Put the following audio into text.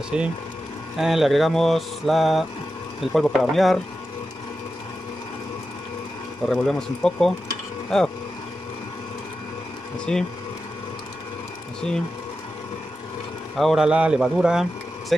Así. Le agregamos el polvo para hornear. Lo revolvemos un poco. Así. Así. Ahora la levadura.